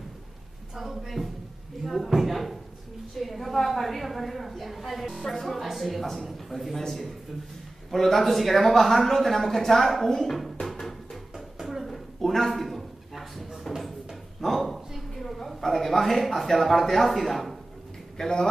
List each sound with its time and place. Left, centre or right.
0.7 s speech: centre
1.8 s a sound: centre
3.2 s speech: centre
10.6 s music: centre
11.9 s a sound: centre
13.1 s drawer open or close: centre
14.4 s a woman's voice: centre
18.2 s a man's voice: centre